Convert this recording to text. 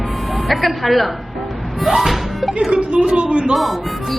약간 달라. 이것도 너무 좋아 보인다.